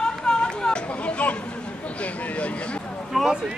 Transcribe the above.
Stop.